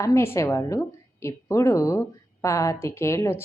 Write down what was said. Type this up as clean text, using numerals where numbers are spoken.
అమ్మేసేవాళ్ళు. ఇప్పుడు 25 ఏళ్ళు.